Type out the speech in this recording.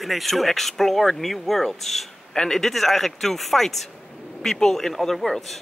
To explore new worlds. En dit is eigenlijk to fight people in other worlds.